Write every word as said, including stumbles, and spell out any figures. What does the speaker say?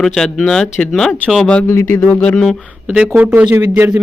ચારના છેદમાં છ ભાગ લીટી વગરનો, તો તે ખોટો છે વિદ્યાર્થી.